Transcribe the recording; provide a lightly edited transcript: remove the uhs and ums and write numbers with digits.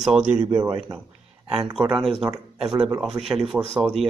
Saudi Arabia right now, and Cortana is not available officially for Saudi.